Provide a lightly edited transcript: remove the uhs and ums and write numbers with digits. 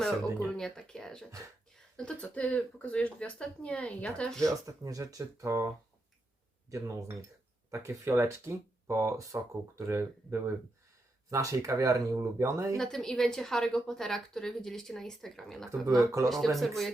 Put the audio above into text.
Ogólnie takie rzeczy. No to co, ty pokazujesz dwie ostatnie i ja też. Tak, dwie ostatnie rzeczy to jedną z nich takie fioleczki po soku, które były w naszej kawiarni ulubionej. Na tym evencie Harry'ego Pottera, który widzieliście na Instagramie na pewno. To były kolorowe Jeśli obserwujecie.